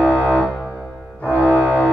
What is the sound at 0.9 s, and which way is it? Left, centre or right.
Music, centre.